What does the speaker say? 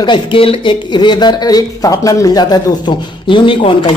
का स्केल, एक इरेजर, एक शार्पनर मिल जाता है दोस्तों यूनिकॉर्न का।